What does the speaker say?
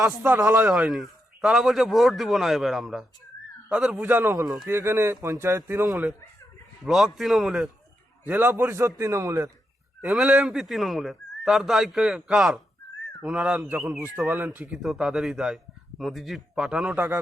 রাস্তা ঢালাই হয়নি, তারা বলছে ভোট দিব না এবার আমরা। তাদের বোঝানো হলো কি এখানে পঞ্চায়েত তৃণমূলের, ব্লক তৃণমূলের, জেলা পরিষদ তৃণমূলের, এমএলএ এমপি তৃণমূলের, তার দায় কার? ওনারা যখন বুঝতে পারলেন ঠিকই তো তাদেরই দায়, মোদিজির পাঠানো টাকা।